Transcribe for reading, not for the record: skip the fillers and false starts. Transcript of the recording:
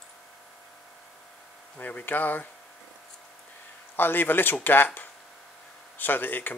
There we go. I leave a little gap so that it can